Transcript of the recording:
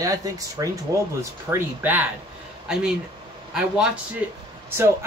I think Strangeworld was pretty bad. I mean, I watched it. So